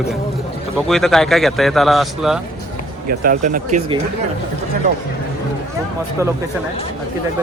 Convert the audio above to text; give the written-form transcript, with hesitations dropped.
तर बघू इथं काय काय घेता येत आला असला घेता आलं तर नक्कीच घेईन. खूप मस्त लोकेशन आहे, नक्कीच एकदा.